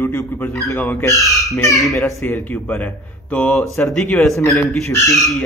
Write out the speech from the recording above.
YouTube के ऊपर ज़रूर लगाऊंगा कि मेनली मेरा सेल के ऊपर है। तो सर्दी की वजह से मैंने इनकी शिफ्टिंग की।